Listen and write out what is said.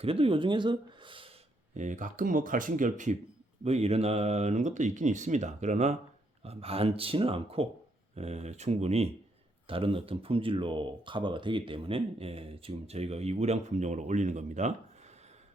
그래도 요 중에서 가끔 뭐 칼슘 결핍 뭐 일어나는 것도 있긴 있습니다. 그러나 많지는 않고 충분히 다른 어떤 품질로 커버가 되기 때문에 지금 저희가 이 우량 품종으로 올리는 겁니다.